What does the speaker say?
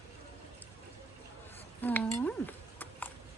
อืม